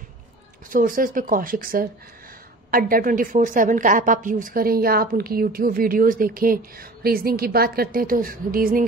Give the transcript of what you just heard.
Sources पे Kaushik sir, अड्डा 24/7 का ऐप आप यूज़ करें या आप उनकी यूट्यूब वीडियोस देखें। रीजनिंग की बात करते हैं तो रीजनिंग।